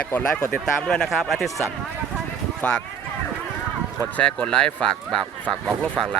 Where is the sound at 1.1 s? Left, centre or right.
Centre.